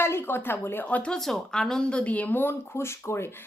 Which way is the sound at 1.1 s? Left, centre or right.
Centre.